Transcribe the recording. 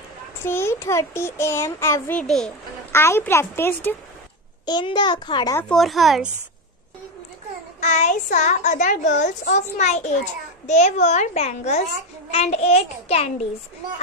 3:30 a.m. every day. I practiced in the akhada for hours. I saw other girls of my age. They wore bangles and ate candies.